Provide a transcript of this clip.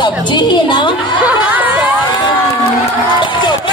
Ji hi na.